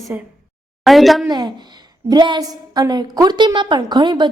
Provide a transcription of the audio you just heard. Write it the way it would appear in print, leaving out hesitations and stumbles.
છે. અહીં તમને ડ્રેસ અને કુર્તીમાં પણ ઘણી બધી.